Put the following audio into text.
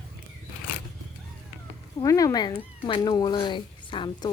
โอ้ยเหมือนหนูเลยสามตัว